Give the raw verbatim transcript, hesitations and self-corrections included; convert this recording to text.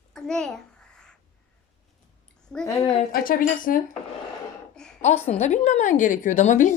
Ne? Gözümü Evet, açabilirsin. Aslında bilmemen gerekiyordu ama bildin.